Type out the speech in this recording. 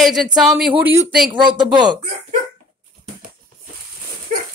And tell me, who do you think wrote the book?